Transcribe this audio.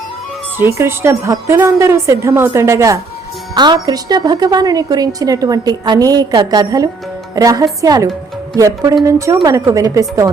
శ్రీకృష్ణ భక్తులందరూ సిద్ధమవుతుండగా ఆ కృష్ణ భగవానుని గురించినటువంటి అనేక కథలు, రహస్యాలు ఎప్పటి నుంచో మనకు వినిపిస్తోంది.